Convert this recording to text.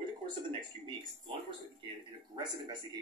Over the course of the next few weeks, law enforcement began an aggressive investigation.